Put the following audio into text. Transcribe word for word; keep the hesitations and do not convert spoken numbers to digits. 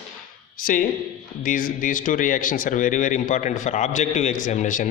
See, these, these two reactions are very very important for objective examination.